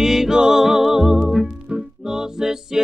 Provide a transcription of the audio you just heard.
No sé si.